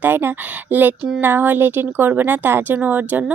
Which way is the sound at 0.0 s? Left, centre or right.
Right.